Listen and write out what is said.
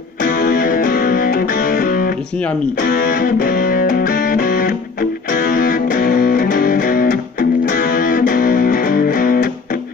Et finir mi.